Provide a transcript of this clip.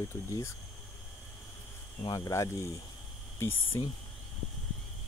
8 discos, uma grade Piscin.